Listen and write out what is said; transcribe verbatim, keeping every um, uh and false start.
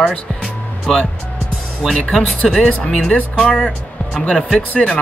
But when it comes to this, I mean, this car, I'm gonna fix it and